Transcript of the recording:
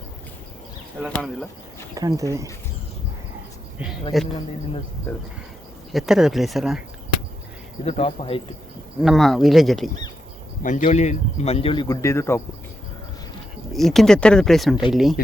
ಎಲ್ಲ ಕಾಣುದಿಲ್ಲ. ಕಾಣ್ತದೆ. ಇಲ್ಲಿಂದ ಸಿಗ್ತದೆ. ಎತ್ತರದ ಪ್ಲೇಸ್ ಅಲ್ಲ. ಇದು ಟಾಪ್ ಹೈಟ್. ನಮ್ಮ ವಿಲೇಜಲ್ಲಿ. ಮಂಜೋಳಿ ಗುಡ್ಡೆದು ಟಾಪ್. ಇದಕ್ಕಿಂತ ಎತ್ತರದ ಪ್ಲೇಸ್ ಉಂಟಾ ಇಲ್ಲಿ?